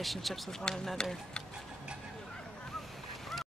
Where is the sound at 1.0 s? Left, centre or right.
Left.